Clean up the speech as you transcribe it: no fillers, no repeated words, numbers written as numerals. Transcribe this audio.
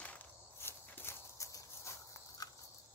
(no speech)